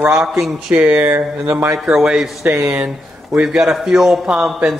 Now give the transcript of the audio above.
Rocking chair and a microwave stand. We've got a fuel pump and